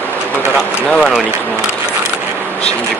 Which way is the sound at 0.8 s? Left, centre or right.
Centre.